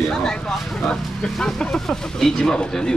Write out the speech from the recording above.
吼。啊，你这马目前你。